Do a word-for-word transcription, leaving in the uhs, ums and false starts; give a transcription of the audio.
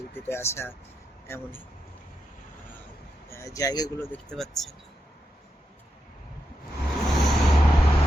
ডিউটিতে আসা এমনই। জায়গাগুলো দেখতে পাচ্ছেন।